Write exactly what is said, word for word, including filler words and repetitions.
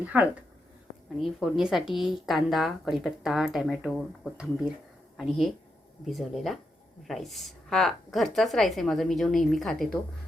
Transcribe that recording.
हळद आणि फोडणीसाठी कांदा, कढीपत्ता, टॅमॅटो, कोथिंबीर आणि हे भिजवलेला राईस. हा घरचाच राईस आहे माझा, मी जो नेहमी खाते तो.